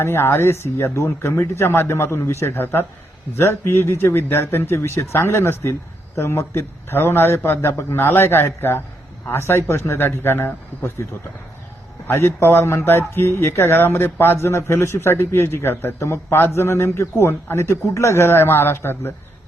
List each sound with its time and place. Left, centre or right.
0.0 s speech: left
12.0 s speech: left